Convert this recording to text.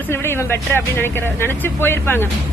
விட இவன் பெட்டர் அப்படின்னு நினைச்சு போயிருப்பாங்க.